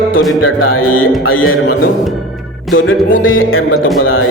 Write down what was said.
98ആയി 5000 വന്നു. 93 89ആയി.